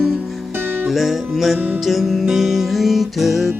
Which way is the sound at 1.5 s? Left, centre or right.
Right.